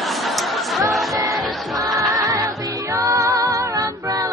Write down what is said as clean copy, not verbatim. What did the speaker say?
So let a smile be your umbrella.